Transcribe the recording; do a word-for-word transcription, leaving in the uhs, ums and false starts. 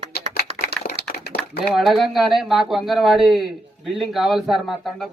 మేము అడగంగానే మాకు అంగన్వాడీ బిల్డింగ్ కావాలి సార్ మా తండకు.